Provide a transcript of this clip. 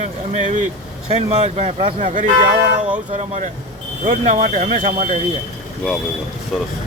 અમે એવી સૈન મહારાજ પાસે પ્રાર્થના કરી કે આવો નવો અવસર અમારે રોજના માટે હંમેશા માટે રહીએ. વાહ ભાઈ વાહ, સરસ.